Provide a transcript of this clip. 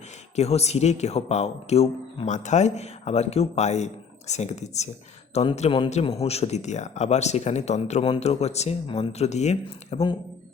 কেহ শিরে কেহ পাও, কেউ মাথায় আবার কেউ পায়ে সেঁক দিচ্ছে। তন্ত্রে মন্ত্রে মহৌষধি দিয়া, আবার সেখানে তন্ত্রমন্ত্র করছে মন্ত্র দিয়ে এবং।